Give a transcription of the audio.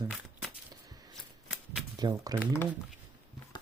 Для України.